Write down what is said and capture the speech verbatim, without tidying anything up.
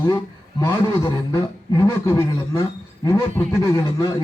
ಮಾಡುವುದರಿಂದ ಯುವ ಕವಿಗಳನ್ನ, ಯುವ ಪ್ರತಿಭೆಗಳನ್ನ.